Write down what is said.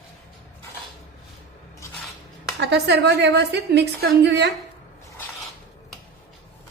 आता सर्व व्यवस्थित मिक्स करून घेऊया.